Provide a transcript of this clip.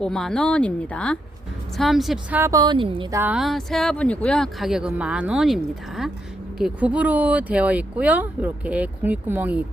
5만원입니다. 34번입니다. 새화분이고요. 가격은 만원입니다. 이렇게 굽으로 되어 있고요. 이렇게 공익구멍이.